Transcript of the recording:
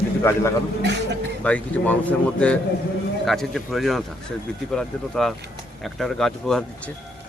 কিছু গাছ লাগানো বা কিছু মানুষের মধ্যে গাছের যে প্রয়োজনীয়তা সে বৃদ্ধি করার জন্য তারা একটা করে গাছ উপহার দিচ্ছে।